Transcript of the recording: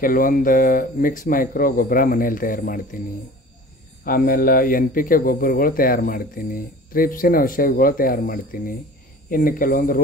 ಕೆಲವೊಂದು mix micro ಗೊಬ್ಬರ ಮನೇಲಿ ತಯಾರು ಮಾಡ್ತೀನಿ. ಆಮೇಲೆ NPK ಗೊಬ್ಬರಗಳು ತಯಾರು ಮಾಡ್ತೀನಿ. ತ್ರಿಪ್ಸಿನ ಔಷಧಿಗಳು ತಯಾರು ಮಾಡ್ತೀನಿ. ಇನ್ನು ಕೆಲವೊಂದು.